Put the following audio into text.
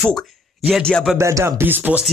Folk yɛde abɛbɛda B Sports.